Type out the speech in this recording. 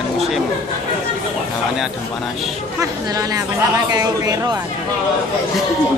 Musim hawane adem panas. Wah, delokne apa sama kayak kero.